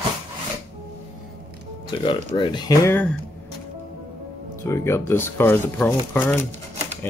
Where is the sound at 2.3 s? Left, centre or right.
Centre.